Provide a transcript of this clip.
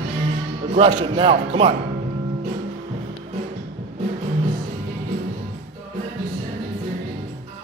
Aggression now, come on.